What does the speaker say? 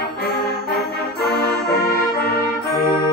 (no speech)